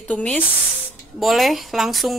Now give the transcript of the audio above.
Ditumis, boleh langsung.